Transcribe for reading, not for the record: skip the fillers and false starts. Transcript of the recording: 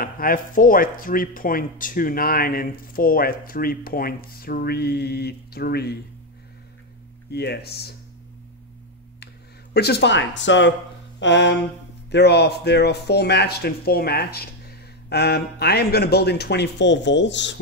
I have 4 at 3.29 and 4 at 3.33. Yes. Which is fine. So there are 4 matched and 4 matched. I am going to build in 24 volts.